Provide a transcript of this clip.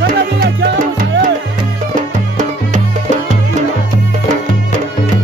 No me digas que vamos a ver.